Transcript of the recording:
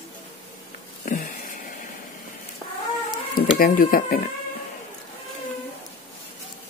Dipegang juga penak.